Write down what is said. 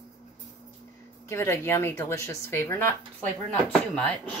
Give it a yummy, delicious flavor. Not too much.